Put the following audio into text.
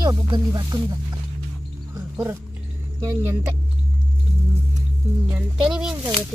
गंदी बात, गंदी बात। हुर्र, हुर्र। यहाँ नंते, नंते नहीं बीन सकते।